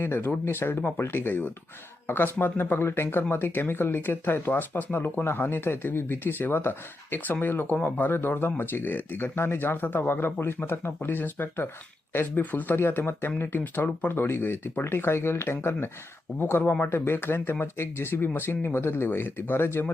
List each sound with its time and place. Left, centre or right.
0.0 s speech: left